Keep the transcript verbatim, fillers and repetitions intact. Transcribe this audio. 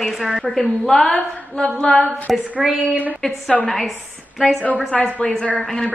Blazer. Freaking love, love, love this green. It's so nice. Nice oversized blazer. I'm gonna